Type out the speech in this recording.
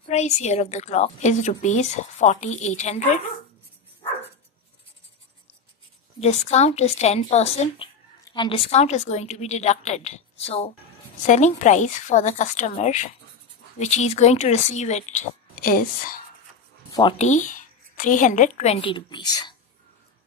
Price here of the clock is rupees 4,800. Discount is 10% and discount is going to be deducted. So selling price for the customer, which he is going to receive it, is 4,320 rupees.